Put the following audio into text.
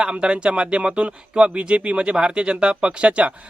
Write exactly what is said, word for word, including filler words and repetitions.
आमदारांच्या माध्यमातून किंवा B J P म्हणजे भारतीय जनता पक्षाच्या.